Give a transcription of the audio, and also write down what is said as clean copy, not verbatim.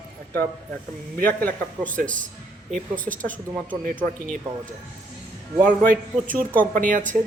একটা একটা মিরাকেল একটা প্রসেস। এই প্রসেসটা শুধুমাত্র নেটওয়ার্কিংয়েই পাওয়া যায়। ওয়ার্ল্ড ওয়াইড প্রচুর কোম্পানি আছে।